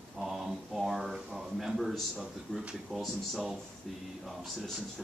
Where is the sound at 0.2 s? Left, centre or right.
Centre.